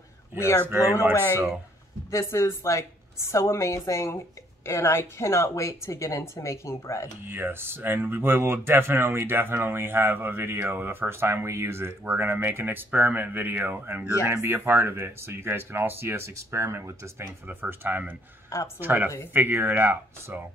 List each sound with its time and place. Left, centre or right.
0.4 s a woman's voice: left
7.2 s speech: right
17.5 s speech: right